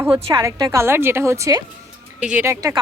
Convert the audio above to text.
হচ্ছে আরেকটা কালার, যেটা হচ্ছে এই যে এটা একটা।